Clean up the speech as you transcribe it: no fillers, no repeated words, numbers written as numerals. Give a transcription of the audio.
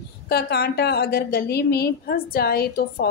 का कांटा अगर गले में फंस जाए तो।